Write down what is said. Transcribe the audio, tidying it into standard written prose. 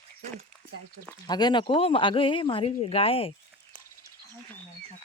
काय करते? अगं नको, अगं हे मारील, गाय आहे. काय करणार?